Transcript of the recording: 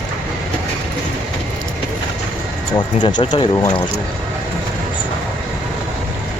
와, 굉장히 짤짤이 너무 많아가지고.